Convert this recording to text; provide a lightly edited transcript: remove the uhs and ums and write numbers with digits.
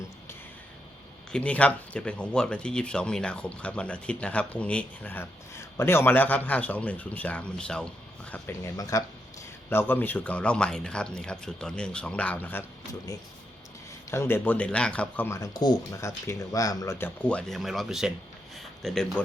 คลิปนี้ครับจะเป็นของงวดวันที่ 22 มีนาคมครับวันอาทิตย์นะครับพรุ่งนี้นะครับ วันนี้ออกมาแล้วครับ 52103วันเสาร์นะครับเป็นไงบ้างครับ เราก็มีสูตรเก่าเล่าใหม่นะครับนี่ครับสูตรต่อเนื่อง 2 ดาวนะครับสูตรนี้ ทั้งเด่นบนเด่นล่างครับเข้ามาทั้งคู่นะครับ เพียงแต่ว่าเราจับคู่อาจจะยังไม่100%แต่เด่นบน